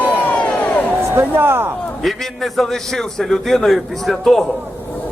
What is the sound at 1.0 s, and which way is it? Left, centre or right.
Speech, right.